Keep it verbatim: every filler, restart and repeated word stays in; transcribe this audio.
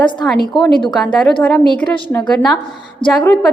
સ્થાનિકો અને દુકાનદારો દ્વારા મેઘરજ નગરના જાગૃત.